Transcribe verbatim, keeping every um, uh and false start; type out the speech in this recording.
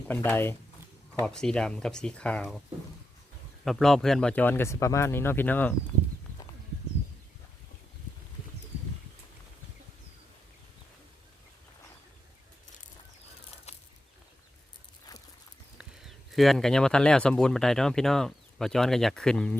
บันได ขอบสีดำกับสีขาว รอบๆเพื่อนบ่จอนก็สิประมาณนี้เนาะพี่น้อง เพื่อนกันยังบ่ทันแล้วสมบูรณ์ปานใดเนาะพี่น้องบ่จอนก็อยากขึ้น